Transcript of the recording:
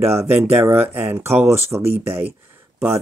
Vanderaa and Carlos Felipe. But